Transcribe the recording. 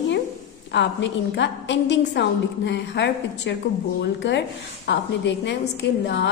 हैं, आपने इनका एंडिंग साउंड लिखना है। हर पिक्चर को बोलकर आपने देखना है उसके।